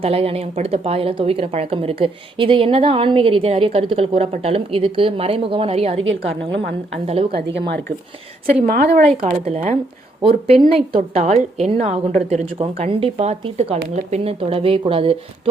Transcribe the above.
தலையணை, அவங்க படுத்த பாயெல்லாம் துவைக்கிற பழக்கம் இருக்குது. இது என்னதான் ஆன்மீக ரீதியாக நிறைய கருத்துக்கள் கூறப்பட்டாலும் இதுக்கு மறைமுகமாக நிறைய அறிவியல் காரணங்களும் அந்த அளவுக்கு அதிகமாக இருக்குது. சரி, மாதவிடாய் காலத்தில் ஒரு பெண்ணை தொட்டால் என்ன ஆகுன்றது தெரிஞ்சுக்கோங்க. கண்டிப்பாக தீட்டு காலங்களில் பெண்ணை தொடவே கூடாது.